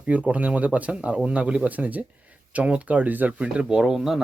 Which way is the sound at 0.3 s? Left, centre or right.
Right.